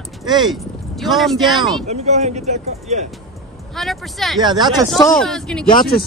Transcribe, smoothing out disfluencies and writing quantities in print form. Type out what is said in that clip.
Hey, calm down. Let me go ahead and get that car. Yeah. 100%. Yeah, that's assault. That's